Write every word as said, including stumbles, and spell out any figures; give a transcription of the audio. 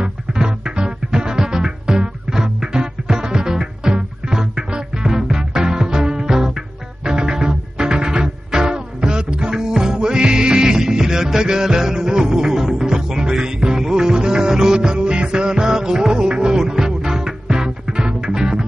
Dadku way ila dagaalano, doqon bay imoodaanoo dantiisaan aqoon.